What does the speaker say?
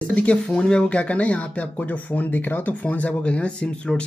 देखिए फ़ोन में वो क्या करना है, यहाँ पे आपको जो फ़ोन दिख रहा हो तो फ़ोन से आपको क्या करना है, सिम स्लॉट।